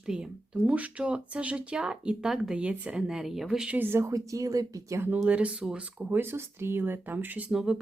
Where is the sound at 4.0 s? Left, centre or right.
Right.